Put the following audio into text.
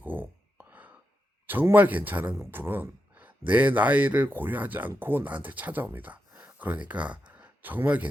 정말 괜찮은 분은 내 나이를 고려하지 않고 나한테 찾아옵니다. 그러니까 정말.